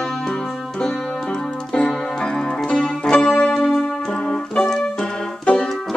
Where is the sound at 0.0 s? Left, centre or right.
Centre.